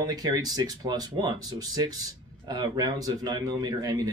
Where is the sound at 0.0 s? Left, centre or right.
Centre.